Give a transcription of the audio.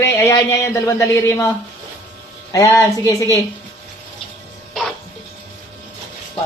Ayan, yan, yan, dalawang daliri mo. Ayan, sige, sige.